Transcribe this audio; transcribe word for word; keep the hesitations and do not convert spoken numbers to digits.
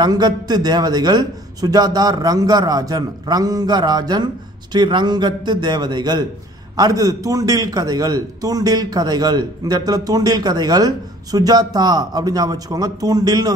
ரங்கத்து தேவதைகள் சுஜாதா ரங்கராஜன், ரங்கராஜன் ஸ்ரீ ரங்கத்து தேவதைகள். அடுத்தது தூண்டில் கதைகள். தூண்டில் கதைகள் இந்த இடத்துல தூண்டில் கதைகள் சுஜாதா அப்படின்னு ஞாபகம் வச்சுக்கோங்க. தூண்டில்னு.